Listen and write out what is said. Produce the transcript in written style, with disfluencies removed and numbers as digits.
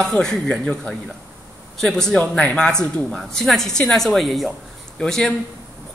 喝是人就可以了。所以不是有奶妈制度嘛？现在社会也有，有些。